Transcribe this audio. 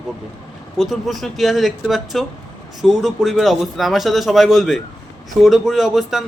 করবে। প্রথম প্রশ্ন কি আছে দেখতে পাচ্ছ? সৌর পরিবারের অবস্থান। আমার সাথে সবাই বলবে, সৌর পরিবারের অবস্থান।